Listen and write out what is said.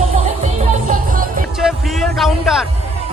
হচ্ছে ফি এর কাউন্টার।